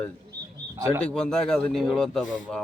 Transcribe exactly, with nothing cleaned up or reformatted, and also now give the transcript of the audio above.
ಸೆಟ್ಟಿಗೆ ಬಂದಾಗ ಅದು ನೀವು ಹೇಳುವಂಥದ್ದು.